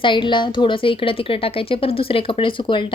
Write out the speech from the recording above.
साईडला थोडंसं इकडं तिकडे टाकायचे, परत दुसरे कपडे सुकवायला.